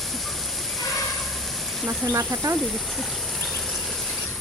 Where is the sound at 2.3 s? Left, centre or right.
Right.